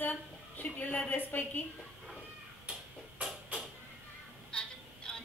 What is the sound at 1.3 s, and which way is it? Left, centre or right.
Speech, left.